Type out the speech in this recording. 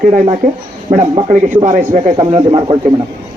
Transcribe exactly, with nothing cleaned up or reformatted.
ಕ್ರೀಡಾ ಇಲಾಖೆ ಮೇಡಮ್, ಮಕ್ಕಳಿಗೆ ಶುಭ ಹಾರೈಸಬೇಕಾಗಿ ತಮ್ಮ ವಿನಂತಿ ಮಾಡ್ಕೊಳ್ತೀವಿ ಮೇಡಮ್.